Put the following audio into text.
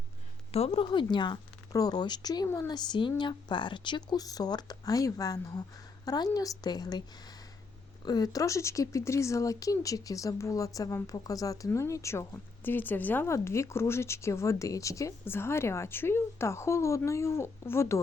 Доброго дня! Пророщуємо насіння перчику сорт Айвенго. Ранньостиглий. Трошечки підрізала кінчики, забула це вам показати, ну нічого. Дивіться, взяла дві кружечки водички з гарячою та холодною водою.